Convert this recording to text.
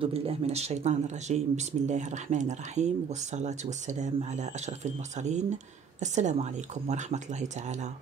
بالله من الشيطان الرجيم. بسم الله الرحمن الرحيم، والصلاة والسلام على أشرف المرسلين. السلام عليكم ورحمة الله تعالى.